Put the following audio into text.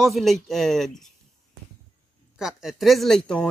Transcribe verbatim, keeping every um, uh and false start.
Nove leit, é, treze leitões.